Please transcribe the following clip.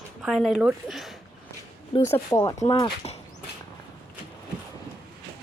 ภายในรถ ดูสปอร์ตมาก